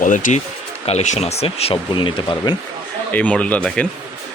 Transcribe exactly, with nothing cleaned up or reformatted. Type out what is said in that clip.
Quality collection আছে, সবগুলো নিতে পারবেন। এই মডেলটা দেখেন।